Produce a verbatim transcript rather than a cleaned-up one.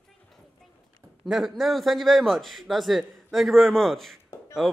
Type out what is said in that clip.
No, no, thank you very much. That's it. Thank you very much.